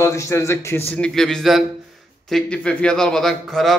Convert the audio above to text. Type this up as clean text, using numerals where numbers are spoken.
İşlerinize kesinlikle bizden teklif ve fiyat almadan karar.